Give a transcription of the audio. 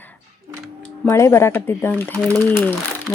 ಮಳೆ ಬರಾಕತ್ತಿದ್ದ ಅಂತ ಹೇಳಿ.